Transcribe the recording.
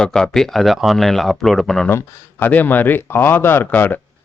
Copy அதை ஆன்லைனில் upload பண்ணணும். அதே மாதிரி ஆதார் கார்டு.